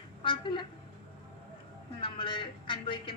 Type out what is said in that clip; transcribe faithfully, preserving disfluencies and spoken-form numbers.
കുഴപ്പമില്ല, നമ്മള് അനുഭവിക്കേണ്ട.